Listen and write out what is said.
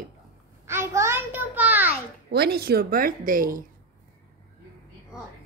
I'm going to 5. When is your birthday?